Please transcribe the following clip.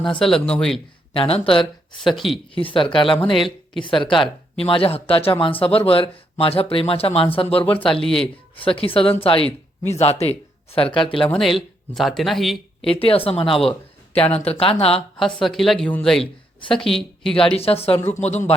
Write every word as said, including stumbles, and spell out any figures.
कान्हाचं लग्न होईल. त्यानंतर सखी ही सरकारला म्हणेल की सरकार, मी माझ्या हक्काच्या माणसाबरोबर, माझ्या प्रेमाच्या माणसांबरोबर चालली आहे सखी सदन चाळीत, मी जाते. सरकार तिला म्हणेल, जाते नाही, येते असं म्हणावं. त्यानंतर कान्हा हा सखीला घेऊन जाईल. सखी ही गाडीच्या सनरूफमधून.